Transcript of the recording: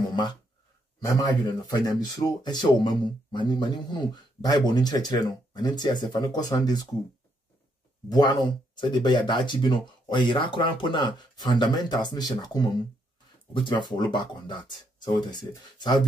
Mo mma mmarima adwene no, fa nyamesuro hyɛ wo mma mu, ma ne hunu Bible no nkyerɛkyerɛ no, ma ne nte aseɛ, fa ne kɔ Sunday school, boa no sɛdeɛ ɛbɛyɛ daakye bi no ɔyera koraa mpo no a, fundamentals no hyɛ n'akoma mu, obɛtumi afall back on that. Sɛ wote sɛ saa.